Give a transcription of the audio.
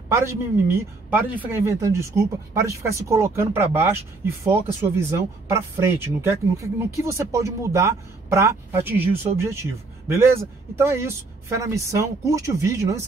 Para de mimimi, para de ficar inventando desculpa, para de ficar se colocando para baixo e foca sua visão para frente, no que você pode mudar para atingir o seu objetivo, beleza? Então é isso, fé na missão, curte o vídeo, não